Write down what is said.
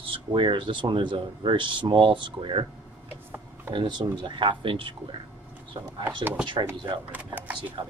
Squares. This one is a very small square, and this one's a half-inch square. So I actually want to try these out right now and see how